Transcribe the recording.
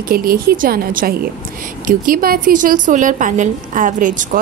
के लिए ही जाना चाहिए, क्योंकि bifacial solar panel average cost।